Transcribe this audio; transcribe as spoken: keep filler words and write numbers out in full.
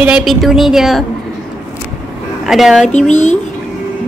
Dari pintu ni dia ada T V.